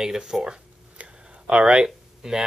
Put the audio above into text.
Negative 4. Alright, now.